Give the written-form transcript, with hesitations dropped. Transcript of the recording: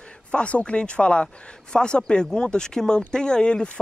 Faça o cliente falar, faça perguntas que mantenha ele